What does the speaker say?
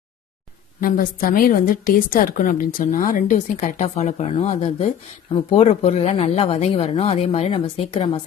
நம்ம சமையல் வந்து டேஸ்ட்டாக இருக்கணும் அப்படின்னு சொன்னால் ரெண்டு விஷயம் கரெக்டாக ஃபாலோ பண்ணணும். அதாவது நம்ம போடுற பொருளெல்லாம் நல்லா வதங்கி வரணும். அதே மாதிரி நம்ம சேர்க்குற மசாலா.